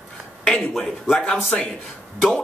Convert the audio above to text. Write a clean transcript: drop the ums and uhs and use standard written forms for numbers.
Anyway, like I'm saying, don't